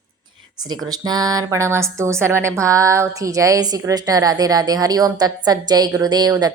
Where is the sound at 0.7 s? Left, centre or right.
Centre.